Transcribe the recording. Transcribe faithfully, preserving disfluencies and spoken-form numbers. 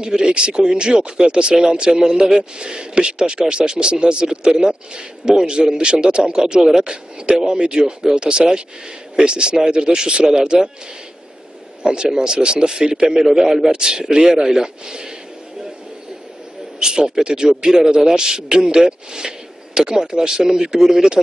Bir eksik oyuncu yok Galatasaray'ın antrenmanında ve Beşiktaş karşılaşmasının hazırlıklarına bu oyuncuların dışında tam kadro olarak devam ediyor Galatasaray. Wesley Sneijder da şu sıralarda antrenman sırasında Felipe Melo ve Albert Riera ile sohbet ediyor. Bir aradalar. Dün de takım arkadaşlarının büyük bir bölümüyle